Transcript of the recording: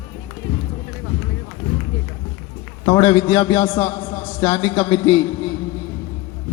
നമ്മുടെ വിദ്യാഭ്യാസ standing committee.